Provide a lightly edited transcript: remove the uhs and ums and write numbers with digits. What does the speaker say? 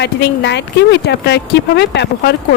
Whitening night cream এটা আপনারা কীভাবে ব্যবহার করবেন।